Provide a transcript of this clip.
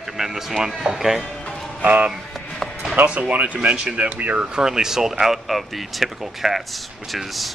Recommend this one. Okay. I also wanted to mention that we are currently sold out of the typical cats, which is